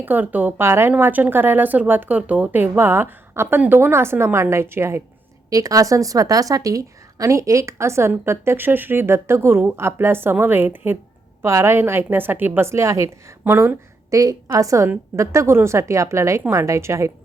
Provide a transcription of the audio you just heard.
करतो, पारायण वाचन करायला सुरुवात करतो, तेव्हा आपण दोन आसनं मांडायची आहेत. एक आसन स्वतःसाठी आणि एक आसन प्रत्यक्ष श्री दत्तगुरू आपल्या समवेत हे पारायण ऐकण्यासाठी बसले आहेत, म्हणून ते आसन दत्तगुरूंसाठी आपल्याला एक मांडायचे आहेत.